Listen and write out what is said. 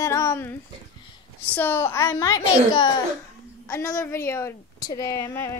Then, so I might make another video today. I might.